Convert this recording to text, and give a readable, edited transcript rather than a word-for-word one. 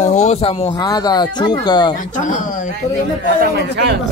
Mojosa, mojada, chuca. Manchada.